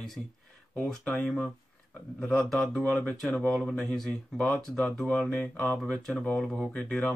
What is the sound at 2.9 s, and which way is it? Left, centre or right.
Speech, left.